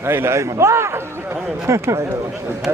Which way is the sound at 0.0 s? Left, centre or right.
Right.